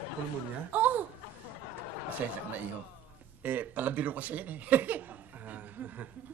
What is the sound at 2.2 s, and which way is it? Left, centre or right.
Speech, right.